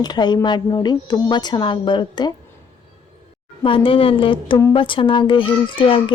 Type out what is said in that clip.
Try ಮಾಡಿ ನೋಡಿ, ತುಂಬ ಚೆನ್ನಾಗಿ ಬರುತ್ತೆ. ಮನೆಯಲ್ಲೇ ತುಂಬ ಚೆನ್ನಾಗಿ ಹೆಲ್ತಿಯಾಗಿ.